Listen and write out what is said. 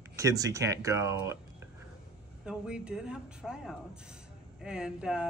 Kinsey can't go. No, we did have tryouts, and